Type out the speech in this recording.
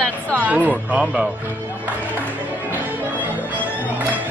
That sauce. Ooh, a combo.